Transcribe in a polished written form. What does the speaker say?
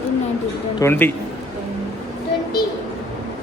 19, 20. 20.